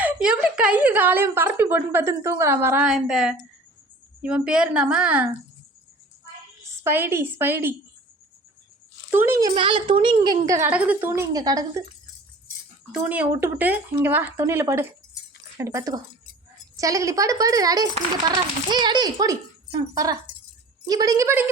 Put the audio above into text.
எப்படி கையை காலையும் பரப்பி போட்டுன்னு பார்த்துன்னு தூங்குறான் வரான். இந்த இவன் பேர் என்னமா? ஸ்பைடி. ஸ்பைடி. துணி இங்கே மேலே, துணி இங்கே இங்கே கிடக்குது, துணி இங்கே கிடக்குது. துணியை விட்டுப்புட்டு இங்கே வா, துணியில் படு. அப்படி பார்த்துக்கோ. செல்லக்கிளி படு படு. அடே இங்கே படுறா. ஏய் அடே போடி. ம் படுறா. இங்கே படு, இங்கே படு, இங்கே.